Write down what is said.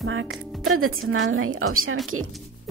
Smak tradycjonalnej owsianki.